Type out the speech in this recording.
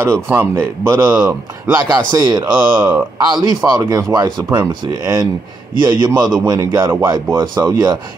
From that. But like I said, Ali fought against white supremacy, and yeah, your mother went and got a white boy. So yeah,